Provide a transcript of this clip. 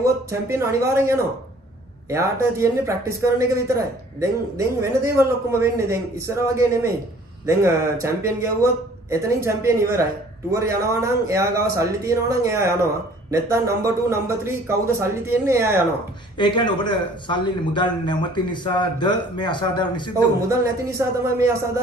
ගැහුවොත් champion අනිවාර්යෙන් යනවා. එයාට තියෙන්නේ ප්‍රැක්ටිස් කරන එක විතරයි. දැන් වෙන දේවල් ඔක්කොම වෙන්නේ දැන් ඉස්සර වගේ නෙමෙයි. දැන් චැම්පියන් ගැහුවොත් එතනින් චැම්පියන් ඉවරයි. ටුවර් යනවා නම් එයා ගාව සල්ලි තියෙනවා නම් එයා යනවා. නැත්තම් නම්බර් 2 නම්බර් 3 කවුද සල්ලි තියෙන්නේ එයා යනවා. ඒ කියන්නේ ඔබට සල්ලි මුදල් නැමැති නිසාද මේ අසාධාරණ සිද්ධ වුණේ? ඔව්, මුදල් නැති නිසා තමයි මේ අසාධාරණ.